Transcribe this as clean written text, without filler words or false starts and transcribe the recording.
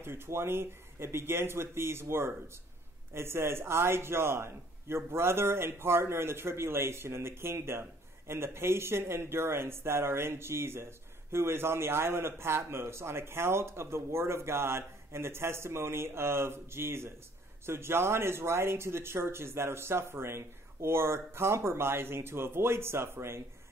Through 20, it begins with these words. It says, I, John, your brother and partner in the tribulation and the kingdom and the patient endurance that are in Jesus, who is on the island of Patmos, on account of the word of God and the testimony of Jesus. So John is writing to the churches that are suffering or compromising to avoid suffering.